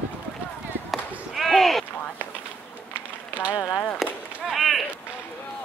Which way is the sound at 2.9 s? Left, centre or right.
Right.